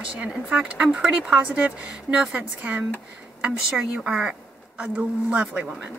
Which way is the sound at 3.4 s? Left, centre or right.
Centre.